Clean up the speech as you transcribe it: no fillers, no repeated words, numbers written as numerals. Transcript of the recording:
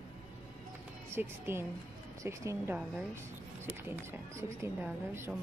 16. $16. 16 cents. $16. So,